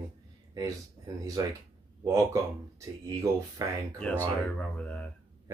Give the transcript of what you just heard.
And he's like, "Welcome to Eagle Fang Karate." Yes, I remember that.